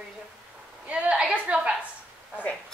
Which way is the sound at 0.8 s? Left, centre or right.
Right.